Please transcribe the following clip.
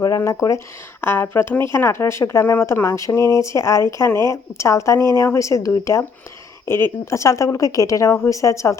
রান্না করে। আর প্রথমে এখানে 1800 গ্রামের মতো মাংস নিয়ে নিয়েছি। আর এখানে চালতা নিয়ে নেওয়া হয়েছে দুইটা। এই চালতাগুলোকে কেটে নেওয়া হয়েছে। আর চালতা